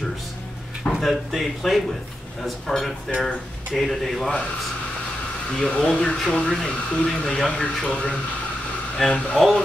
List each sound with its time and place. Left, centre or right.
0.9 s speech: centre
5.7 s speech: centre
7.6 s speech: left